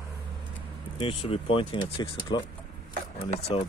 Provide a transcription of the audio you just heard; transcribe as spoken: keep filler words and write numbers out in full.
It needs to be pointing at six o'clock when it's out.